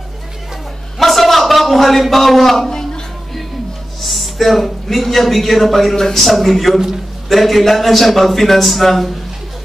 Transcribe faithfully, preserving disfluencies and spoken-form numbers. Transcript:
Masama ba kung halimbawa, Sister Ninya, bigyan ng Panginoon ng isang milyon dahil kailangan siyang mag-finance ng